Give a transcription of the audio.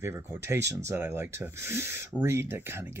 Favorite quotations that I like to read that kind of